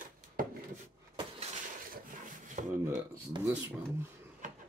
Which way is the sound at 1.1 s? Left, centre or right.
Right.